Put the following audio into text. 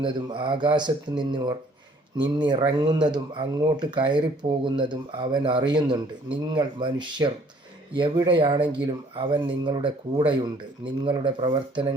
ആകാശത്ത് നിന്നിറങ്ങുന്നതും അങ്ങോട്ട് കയറിപ്പോകുന്നതും അവൻ അറിയുന്നുണ്ട്. നിങ്ങൾ മനുഷ്യർ എവിടെയാണെങ്കിലും അവൻ നിങ്ങളുടെ കൂടെയുണ്ട്. നിങ്ങളുടെ പ്രവർത്തനങ്ങൾ.